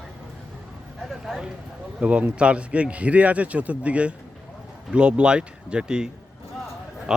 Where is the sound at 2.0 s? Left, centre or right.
Centre.